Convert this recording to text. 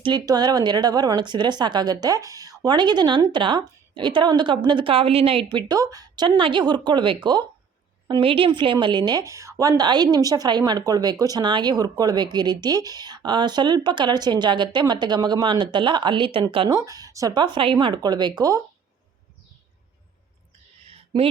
ಬಿಸಿಲಿತ್ತು ಅಂದರೆ ಒಂದು 2 ಅವರ್ ಒಣಗಿಸಿದ್ರೆ ಸಾಕಾಗುತ್ತೆ. ಒಣಗಿದ ನಂತರ ಈ ಥರ ಒಂದು ಕಬ್ಬಿಣದ ಕಾವಲಿನ ಇಟ್ಬಿಟ್ಟು ಚೆನ್ನಾಗಿ ಹುರ್ಕೊಳ್ಬೇಕು. ಒಂದು ಮೀಡಿಯಮ್ ಫ್ಲೇಮಲ್ಲಿನೇ ಒಂದು 5 ನಿಮಿಷ ಫ್ರೈ ಮಾಡ್ಕೊಳ್ಬೇಕು. ಚೆನ್ನಾಗಿ ಹುರ್ಕೊಳ್ಬೇಕು ಈ ರೀತಿ. ಸ್ವಲ್ಪ ಕಲರ್ ಚೇಂಜ್ ಆಗುತ್ತೆ ಮತ್ತು ಘಮ ಘಮ ಅನ್ನುತ್ತಲ್ಲ, ಅಲ್ಲಿ ತನಕನೂ ಸ್ವಲ್ಪ ಫ್ರೈ ಮಾಡ್ಕೊಳ್ಬೇಕು.